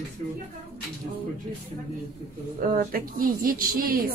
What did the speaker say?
Такие ячеистые.